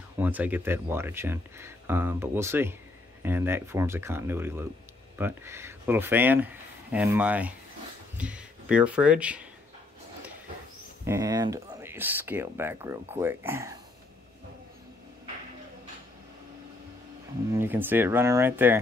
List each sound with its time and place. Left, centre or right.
0.2 s speech: centre
11.1 s speech: centre
17.5 s speech: centre